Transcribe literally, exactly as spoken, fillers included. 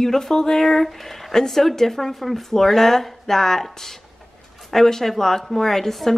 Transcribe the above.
Beautiful there and so different from Florida that I wish I vlogged more. I just